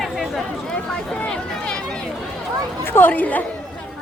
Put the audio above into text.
Ko'ringlar.